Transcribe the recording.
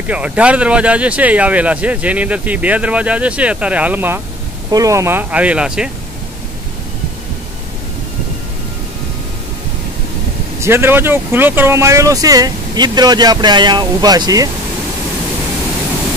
કે 18 દરવાજા જે છે એ આવેલા છે, જેની અંદરથી 2 દરવાજા જે છે અત્યારે હાલમાં ખોલવામાં આવેલા છે. જે દરવાજો ખુલ્લો કરવામાં આવેલો છે એ જ દરવાજે આપણે અહીંયા ઊભા છીએ.